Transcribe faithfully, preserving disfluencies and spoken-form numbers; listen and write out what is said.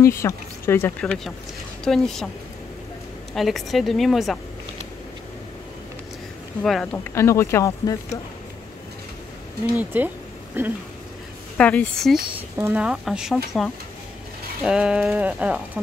Tonifiant, j'allais dire purifiant. Tonifiant. À l'extrait de mimosa. Voilà, donc un euro quarante-neuf l'unité. Par ici, on a un shampoing. Euh, alors, attendez.